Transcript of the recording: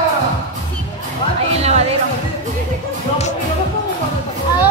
Ahí en el lavadero.